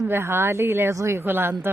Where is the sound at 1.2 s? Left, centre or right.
Right.